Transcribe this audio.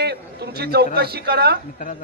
तुमची चौकशी करा.